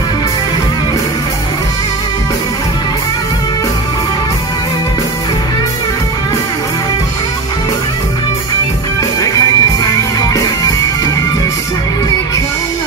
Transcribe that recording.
ไหนใครแข็งแรงต้องร้องกัน ฉันไม่เคย